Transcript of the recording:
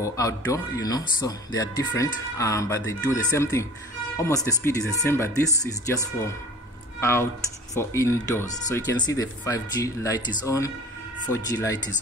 Outdoor, you know, so they are different, but they do the same thing. Almost the speed is the same, but this is just for indoors. So you can see the 5G light is on, 4G light is